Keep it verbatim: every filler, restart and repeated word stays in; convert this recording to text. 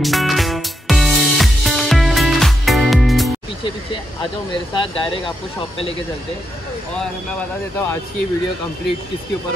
पीछे पीछे आ जाओ मेरे साथ, डायरेक्ट आपको शॉप पे लेके चलते हैं। और मैं बता देता हूँ आज की वीडियो कंप्लीट किसके ऊपर।